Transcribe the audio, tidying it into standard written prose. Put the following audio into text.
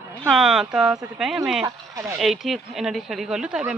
ହଁ, ତ ସେଥିପାଇଁ ଆମେ ଏଇଠି ଏନଡ଼ି ଖେଳିଗଲୁ। ତ ଏବେ।